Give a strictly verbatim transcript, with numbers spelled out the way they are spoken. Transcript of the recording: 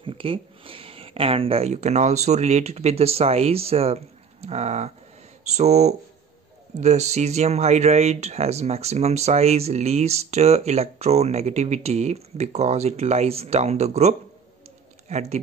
Okay, and uh, you can also relate it with the size. Uh, uh, so the cesium hydride has maximum size, least uh, electronegativity, because it lies down the group at the